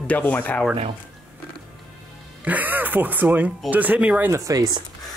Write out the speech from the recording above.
Double my power now. Full swing. Just hit me right in the face.